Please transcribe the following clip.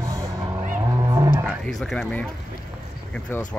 All right, he's looking at me. I can feel his